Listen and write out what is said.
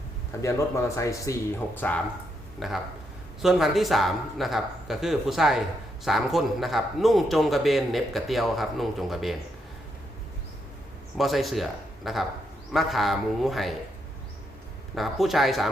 ทะเบียนรถมอเตอร์ไซค์463 นะครับ ส่วนฝันที่3นะครับก็คือผู้ชาย3คนนะครับ นุ่งจงกระเบนเหน็บกระเตียวครับ นุ่งจงกระเบน บ่ใส่เสื้อนะครับมาขาหมูไห่ นะครับผู้ชาย